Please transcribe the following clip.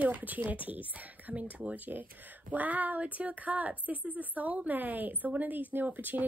New opportunities coming towards you. Wow, a Two of Cups. This is a soulmate. So one of these new opportunities.